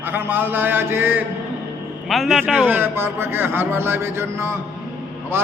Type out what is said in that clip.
এখন মালদায় আছে। মালদা টাউন। পারপাকে হারবার লাইভের জন্য। আবার।